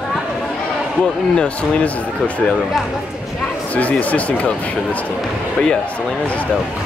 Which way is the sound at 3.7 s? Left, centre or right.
Left.